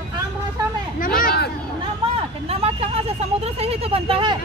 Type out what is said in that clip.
आम भाषा में नमक। नमक। नमक कहाँ से? समुद्र से ही तो बनता है।